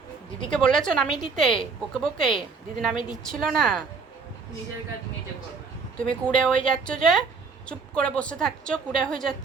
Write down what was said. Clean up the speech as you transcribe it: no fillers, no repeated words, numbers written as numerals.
দিদিকে বলেছো নামিয়ে দিতে? বকে বকে দিদি নামিয়ে দিচ্ছিল না। নিজের কাজ নিজে করবে। তুমি কুড়ে হয়ে যাচ্ছ যে, চুপ করে বসে থাকছো, কুড়ে হয়ে যাচ্ছ।